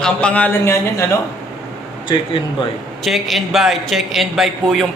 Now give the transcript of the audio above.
Ang pangalan nga niyan, ano? Check and buy. Check and buy. Check and buy po yung